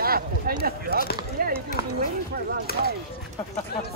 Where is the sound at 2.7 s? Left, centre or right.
Left.